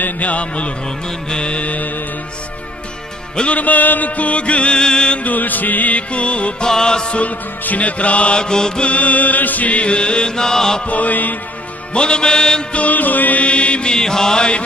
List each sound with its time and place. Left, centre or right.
0.0 s music: left
0.8 s music: centre; by 2.0 s left
3.5 s music: left
5.2 s music: left
6.7 s music: centre
7.2 s music: left
8.4 s chant: centre
8.9 s chant: left; by 10.8 s centre
10.9 s music: left
11.9 s chant: left
12.7 s music: left
13.9 s music: centre